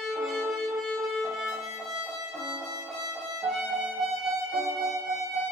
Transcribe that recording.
(no speech)